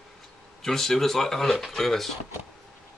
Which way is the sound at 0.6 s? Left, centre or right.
Centre.